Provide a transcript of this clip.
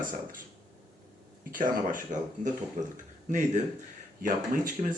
Yasaldır. İki ana başlık altında topladık. Neydi? Yapma içki.